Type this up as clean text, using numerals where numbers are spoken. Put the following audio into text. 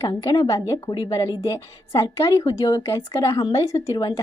ಕಂಕಣ ಭಾಗ್ಯ ಕೂಡಿ ಬರಲಿದೆ. ಸರ್ಕಾರಿ ಉದ್ಯೋಗಕ್ಕೋಸ್ಕರ ಹಂಬಲಿಸುತ್ತಿರುವಂತಹ.